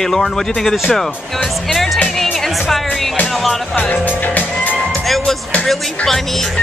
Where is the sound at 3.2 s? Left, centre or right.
Centre.